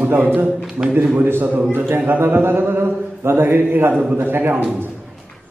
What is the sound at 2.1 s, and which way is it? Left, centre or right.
Mantra, right.